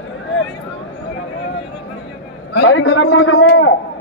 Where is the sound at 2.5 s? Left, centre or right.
Left.